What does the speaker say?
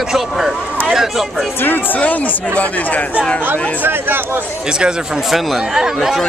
Dudesons! We love these guys. They're amazing. These guys are from Finland. They're throwing